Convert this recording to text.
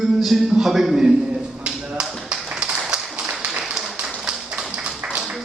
신 화백님.